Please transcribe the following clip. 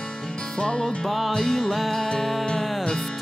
Followed by left.